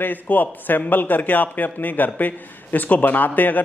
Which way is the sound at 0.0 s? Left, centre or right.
Left.